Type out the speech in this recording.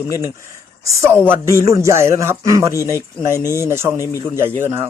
มนิดนึง สวัสดีรุ่นใหญ่แล้วนะครับ พอดีในนี้ในช่องนี้มีรุ่นใหญ่เยอะนะฮะ